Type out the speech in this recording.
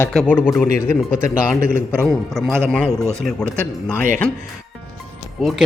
தக்க போட்டு போட்டு கொண்டிருக்கு. 32 ஆண்டுகளுக்கு பிறகும் பிரமாதமான ஒரு வசூலை கொடுத்த நாயகன். ஓகே.